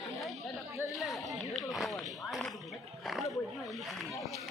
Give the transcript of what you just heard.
போகாது. உள்ள போயிட்டுனா.